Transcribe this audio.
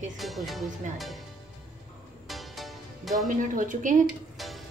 इसकी खुशबू इसमें आ जाए। 2 मिनट हो चुके हैं।